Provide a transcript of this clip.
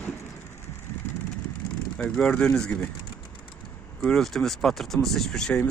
Ve gördüğünüz gibi gürültümüz, patırtımız, hiçbir şeyimiz.